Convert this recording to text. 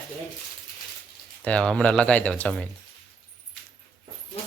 તે હમણાં લગાવી દઉં જમીન.